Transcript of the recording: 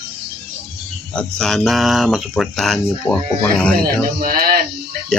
At sana masuportahan niyo po ako, mga idol. Naman.